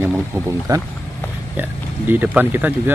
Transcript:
Yang menghubungkan ya, di depan kita juga.